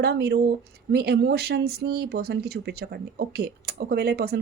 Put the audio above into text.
మీరు మీ ఎమోషన్స్ని ఈ పర్సన్కి చూపించకండి. ఓకే. ఒకవేళ ఈ పర్సన్